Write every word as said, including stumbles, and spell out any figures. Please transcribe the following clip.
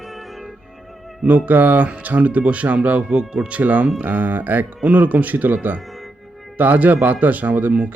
নৌকা ছাউনিতে বসে আমরা উপভোগ করছিলাম এক অন্যরকম শীতলতা, তাজা বাতাস আমাদের মুখে।